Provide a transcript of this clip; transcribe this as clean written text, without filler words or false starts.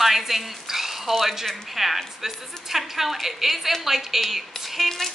Collagen pads. This is a 10 count. It is in like a tin.